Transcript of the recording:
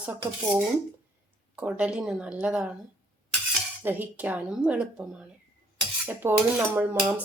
ഒക്കെ പോവും. കുടലിന് നല്ലതാണ്, ദഹിക്കാനും എളുപ്പമാണ്. എപ്പോഴും നമ്മൾ മാംസം.